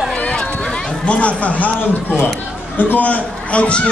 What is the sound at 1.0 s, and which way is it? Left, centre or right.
A man's voice, left.